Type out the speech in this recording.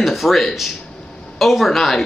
In the fridge overnight.